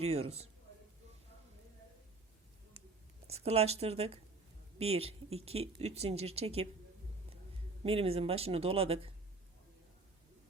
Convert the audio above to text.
Giriyoruz. Sıkılaştırdık. 1 2 3 zincir çekip milimizin başını doladık.